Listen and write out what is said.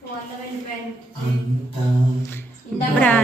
అంతా.